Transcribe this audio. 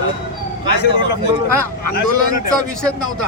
आंदोलनचा विषयच नव्हता.